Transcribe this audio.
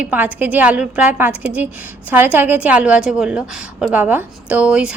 5 KG আলুর প্রায় 5 KG 4.5 KG আলু আছে বললো ওর বাবা। তো ওই।